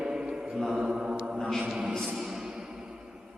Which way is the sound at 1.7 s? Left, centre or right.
Centre.